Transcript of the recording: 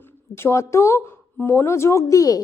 যত মনোযোগ দিয়ে।